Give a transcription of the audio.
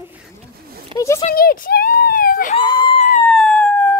We're just on YouTube!